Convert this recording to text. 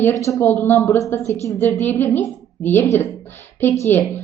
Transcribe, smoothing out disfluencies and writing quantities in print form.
Yarıçap olduğundan burası da 8'dir diyebilir miyiz? Diyebiliriz. Peki.